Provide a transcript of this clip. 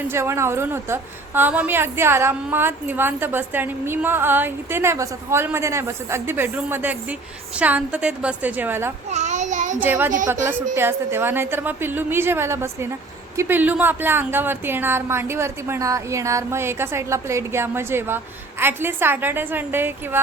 जेवण आवरून होतं. मग मी अगदी आरामात निवांत बसते आणि मी मग इथे नाही बसत, हॉलमध्ये नाही बसत, अगदी बेडरूममध्ये अगदी शांततेत बसते जेवायला, जेव्हा दीपकला सुट्टी असते तेव्हा. नाहीतर मग पिल्लू, मी जेवायला बसली ना की पिल्लू मग आपल्या अंगावरती येणार, मांडीवरती म्हणा येणार, मग एका साईडला प्लेट घ्या, मग जेवा. At least Saturday Sunday किंवा.